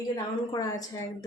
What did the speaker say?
Round করা আছে একদম।